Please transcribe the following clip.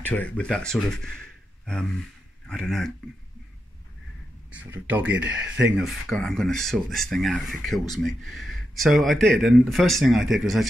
To it with that sort of, I don't know, sort of dogged thing of, I'm going to sort this thing out if it kills me. So I did, and the first thing I did was I